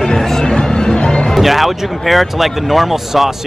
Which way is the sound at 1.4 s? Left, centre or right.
Centre.